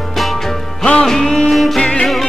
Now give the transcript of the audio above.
Until